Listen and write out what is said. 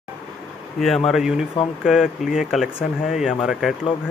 ये हमारा यूनिफॉर्म के लिए कलेक्शन है, ये हमारा कैटलॉग है।